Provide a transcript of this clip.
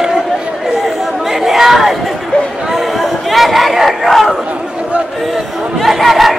ሚሊዮን የኔ ሩሩ።